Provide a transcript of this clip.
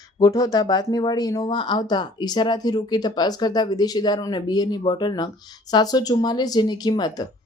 ગોઠવતા બાતમીવાળી Innova આવતા ઇશારાથી રોકી તપાસ કરતા વિદેશી દારૂ અને બિયરની બોટલ નંગ 744, જેની કિંમત.